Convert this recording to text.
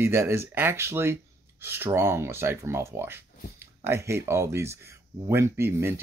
That is actually strong aside from mouthwash. I hate all these wimpy, minty.